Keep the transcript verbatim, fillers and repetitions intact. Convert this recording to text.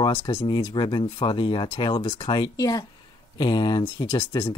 Ross because he needs ribbon for the uh, tail of his kite. Yeah. And he just isn't.